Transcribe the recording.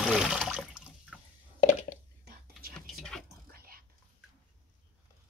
Da,